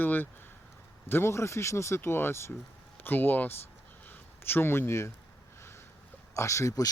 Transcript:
Демографічну ситуацію. Клас. Чому ні? А ще й